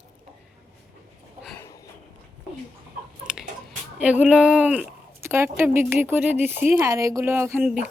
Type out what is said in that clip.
এগুলো কয়েকটা বিক্রি করে দিছি, আর এগুলো এখন।